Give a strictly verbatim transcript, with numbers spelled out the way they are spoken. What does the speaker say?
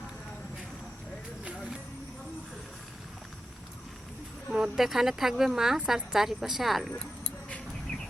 মধ্যেখানে থাকবে মাছ আর চারিপাশে আলু।